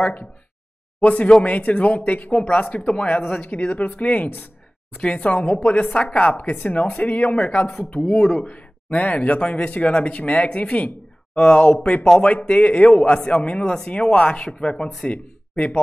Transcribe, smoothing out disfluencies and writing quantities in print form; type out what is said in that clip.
York, possivelmente eles vão ter que comprar as criptomoedas adquiridas pelos clientes. Os clientes só não vão poder sacar, porque senão seria um mercado futuro, né? Eles já estão investigando a BitMEX, enfim. O PayPal vai ter, ao menos assim eu acho que vai acontecer. O PayPal